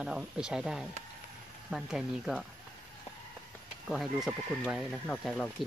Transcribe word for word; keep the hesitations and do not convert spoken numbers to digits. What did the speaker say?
เอาไปใช้ได้ บ้านใครมีก็ ก็ให้รู้สรรพคุณไว้นะนอกจากเรากิน